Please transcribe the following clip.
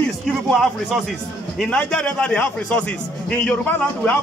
You people have resources. In Niger Delta, they have resources. In Yoruba land, we have.